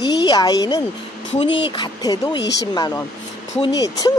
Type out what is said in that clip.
이 아이는 분이 같아도 20만원, 분이 층.